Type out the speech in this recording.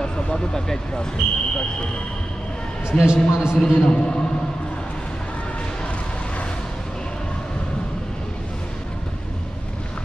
Освободут опять красными. Ну, так всегда. Снять шлема на середину.